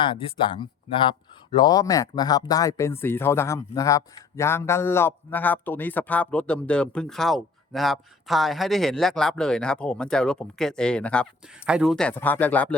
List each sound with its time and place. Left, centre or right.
0.0 s speech: centre